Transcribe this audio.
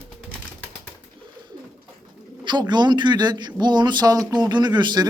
Çok yoğun tüy de bu onun sağlıklı olduğunu gösterir.